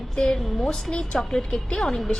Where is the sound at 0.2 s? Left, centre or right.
Left.